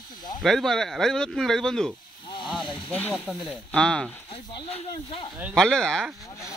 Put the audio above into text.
రైతు బంధు వస్తుంది, రైతు బంధు. రైతు బంధు వస్తుందిలే. పర్లేదా?